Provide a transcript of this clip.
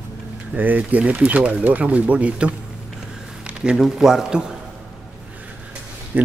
Tiene piso baldosa muy bonito. Tiene un cuarto.